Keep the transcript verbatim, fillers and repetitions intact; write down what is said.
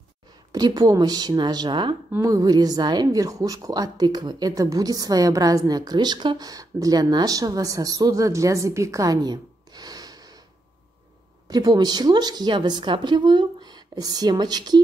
При помощи ножа мы вырезаем верхушку от тыквы. Это будет своеобразная крышка для нашего сосуда для запекания. При помощи ложки я выскапливаю семечки.